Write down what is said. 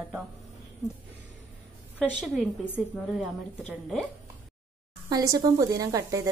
കേട്ടോ. Fresh green peas 200 gram എടുത്തിട്ടുണ്ട്. മല്ലിച്ചപ്പും പുതിന കട്ട് ചെയ്ത്.